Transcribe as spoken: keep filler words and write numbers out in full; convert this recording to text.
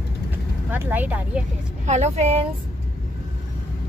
बहुत लाइट आ रही है फेस पे। Hello friends.